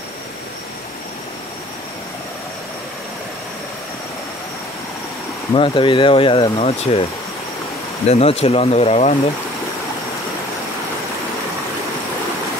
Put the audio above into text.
Bueno, este video ya de noche lo ando grabando.